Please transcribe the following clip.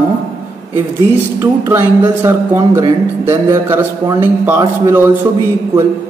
If these two triangles are congruent, then their corresponding parts will also be equal.